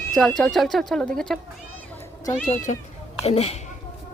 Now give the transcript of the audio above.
চল চল চল চল চল, ওদিকে চল চল চল চল, এনে।